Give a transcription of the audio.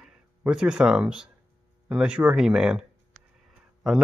With your thumbs, unless you are He-Man.